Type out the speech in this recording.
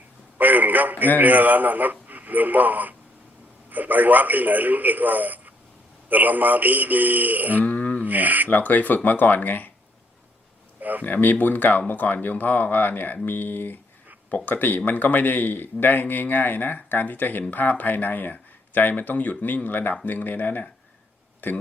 ปลื้มครับเรือแล้วนะหลวงพ่อ ไปวัดที่ไหนรู้สึกว่า สมาธิดี เนี่ยเราเคยฝึกมาก่อนไง เนี่ยมีบุญเก่ามาก่อนโยมพ่อก็เนี่ยมี ปกติมันก็ไม่ได้ได้ง่ายๆนะการที่จะเห็นภาพภายในอ่ะใจมันต้องหยุดนิ่งระดับหนึ่งเลยนะเนี่ย ถึง